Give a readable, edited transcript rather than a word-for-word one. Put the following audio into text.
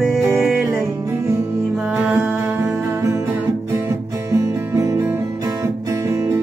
बेलैमा।